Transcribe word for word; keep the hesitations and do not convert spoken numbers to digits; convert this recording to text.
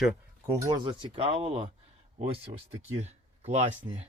Кого зацікавило, ось ось такі класні.